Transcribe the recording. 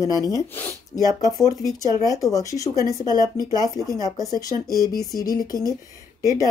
बनानी है। ये आपका फोर्थ वीक चल रहा है, तो वर्कशीट शुरू करने से पहले अपनी क्लास लिखेंगे, आपका section A B C D लिखेंगे, डेट।